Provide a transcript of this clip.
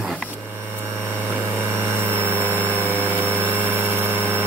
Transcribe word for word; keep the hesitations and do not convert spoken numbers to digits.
(no speech)